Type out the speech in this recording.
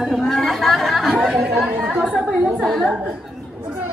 咁啦，個心不如一齊啦。